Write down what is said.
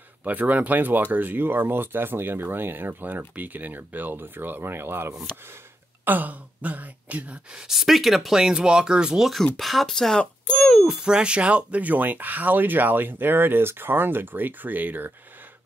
But if you're running Planeswalkers, you are most definitely going to be running an Interplanar Beacon in your build if you're running a lot of them. Oh my god. Speaking of Planeswalkers, look who pops out. Woo! Fresh out the joint. Holly jolly. There it is. Karn the Great Creator.